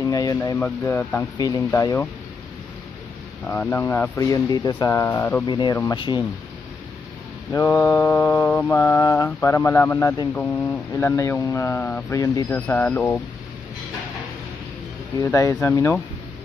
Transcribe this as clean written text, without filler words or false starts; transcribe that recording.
Ngayon ay mag tank filling tayo ng freon dito sa Robinair machine. So para malaman natin kung ilan na yung freon dito sa loob, dito tayo sa menu.